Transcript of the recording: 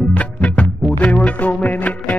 Oh, there were so many.